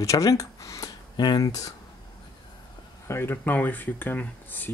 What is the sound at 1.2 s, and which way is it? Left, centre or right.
Speech, left.